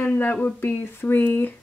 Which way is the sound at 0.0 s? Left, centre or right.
Left.